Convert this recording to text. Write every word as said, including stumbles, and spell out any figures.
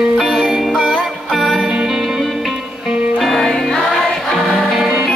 I, I, I.